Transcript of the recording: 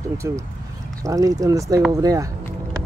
Them two. So I need them to stay over there.